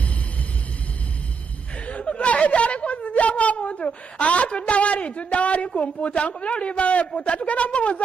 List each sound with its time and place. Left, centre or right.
1.9 s a woman's voice: left